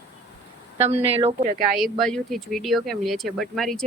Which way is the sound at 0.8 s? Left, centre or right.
Right.